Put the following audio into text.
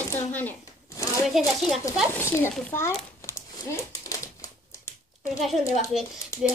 De här nu. Ja, vi testar kinapuffar. Kinapuffar. Mm. Man kanske undrar varför vi